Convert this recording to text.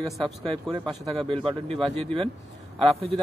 Subscribe করে পাশে থাকা বেল বাটনটি বাজিয়ে দিবেন। আর আপনি যদি